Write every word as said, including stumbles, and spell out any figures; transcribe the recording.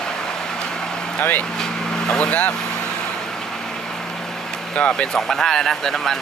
ครับพี่ ขอบคุณครับ ก็เป็น สองพันห้าร้อยแล้วนะเติมน้ำมัน